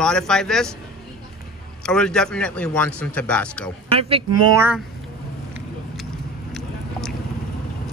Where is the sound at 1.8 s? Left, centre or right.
Centre.